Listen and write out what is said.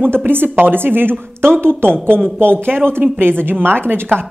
Pergunta principal desse vídeo, tanto o Tom como qualquer outra empresa de máquina de cartão.